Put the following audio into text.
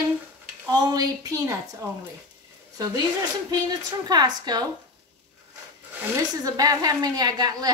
Only peanuts only. So these are some peanuts from Costco. And this is about how many I got left.